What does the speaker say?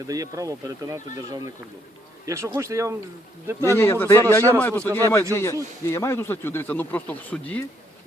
Дає право перетинати державний кордон. Якщо хочете, я вам детально Ні, можу зараз ще раз я маю ту статтю, розказати, в чому суть. ні, я маю ту статтю, дивіться, ну просто в суді.